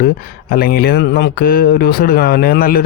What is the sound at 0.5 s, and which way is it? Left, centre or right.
Speech, left.